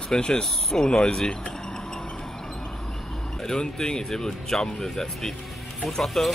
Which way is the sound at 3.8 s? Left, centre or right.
Centre.